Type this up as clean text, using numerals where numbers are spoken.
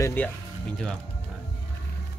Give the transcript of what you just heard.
Lên điện bình thường. Đấy.